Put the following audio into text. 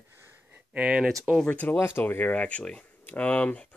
And it's over to the left over here, actually.